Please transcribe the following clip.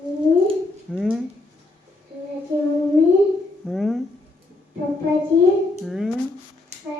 माझी मम्मी, पप्पाजी.